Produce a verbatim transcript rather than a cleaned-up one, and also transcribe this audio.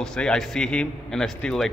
Say I see him and I still like.